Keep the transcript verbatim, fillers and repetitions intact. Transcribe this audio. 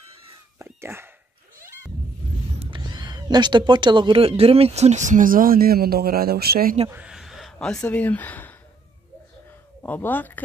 Pa da. Nešto je počelo gr- grmit, oni su me zvali da idemo do grada u šetnju. A sad vidim oblak.